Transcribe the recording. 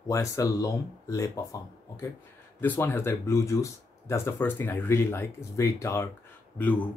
YSL L'Homme Le Parfum. Okay, this one has that blue juice. That's the first thing I really like. It's very dark blue.